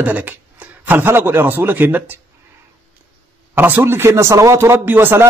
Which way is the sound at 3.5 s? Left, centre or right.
Right.